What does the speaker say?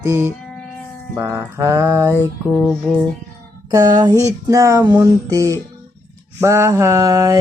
Bahay kubo kahit na munti. Bahay.